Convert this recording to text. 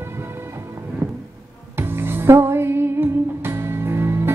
Estoy.